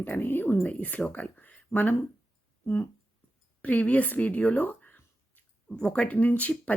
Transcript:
అని ఉంది ఈ శ్లోకాలు. మనం ప్రీవియస్ వీడియోలో 1 నుంచి 10.